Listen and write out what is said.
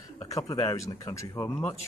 A couple of areas in the country who are much